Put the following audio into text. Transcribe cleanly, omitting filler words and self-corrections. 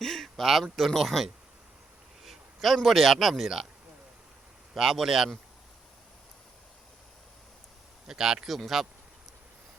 ปลามันตัวน้อย ก็มันบ่แดดน้ำนี่ล่ะ ปลาบ่แดน อากาศครึ้มครับ